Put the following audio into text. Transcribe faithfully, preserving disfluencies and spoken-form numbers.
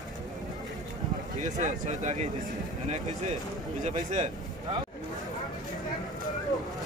ঠিক আছে, ছয় তো আগেই দিছি, মানে এক হয়েছে, বুঝে পাইছে?